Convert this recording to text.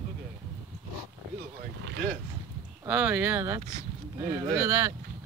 Look at it. He look like death. Oh yeah, that's, yeah, look at that.